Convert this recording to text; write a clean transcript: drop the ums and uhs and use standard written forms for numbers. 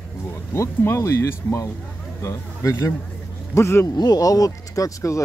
Вот. Вот мал и есть мал. Да. Былым. Былым. Ну, а вот как сказать?